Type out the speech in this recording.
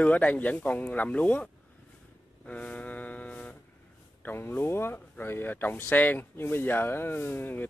Ở đây vẫn còn làm lúa, trồng lúa rồi trồng sen, nhưng bây giờ người